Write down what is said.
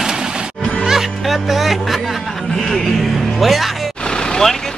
Pepe. Way out here. Way out here. Want to get